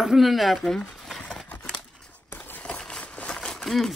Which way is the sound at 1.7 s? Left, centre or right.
Centre.